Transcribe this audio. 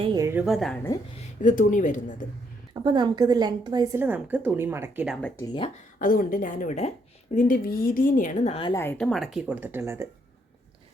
70 ഇത് തുണി വരുന്നത്. അപ്പോൾ നമുക്കിത് ലെങ്ത് വൈസിൽ നമുക്ക് തുണി മടക്കിയിടാൻ പറ്റില്ല. അതുകൊണ്ട് ഞാനിവിടെ ഇതിന്റെ വീതിനെയാണ് നാലായിട്ട് മടക്കി കൊടുത്തിട്ടുള്ളത്.